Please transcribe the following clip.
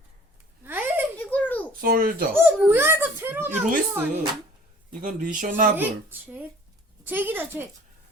아이, 이걸로. 솔저. 어, 뭐야 이거 새로 이 나온 거 루이스. 이건 리쇼나블. 잭. 잭이다, 잭.